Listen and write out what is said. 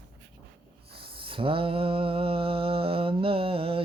사나이.